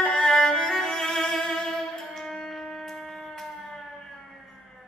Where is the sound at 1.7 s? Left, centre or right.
Centre.